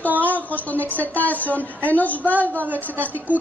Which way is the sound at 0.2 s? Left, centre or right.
Left.